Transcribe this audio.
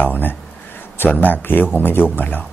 เรานะ ส่วนมากผีคงไม่ยุ่งกับเรา